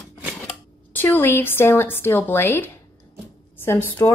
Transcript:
2-leaf stainless steel blade, some store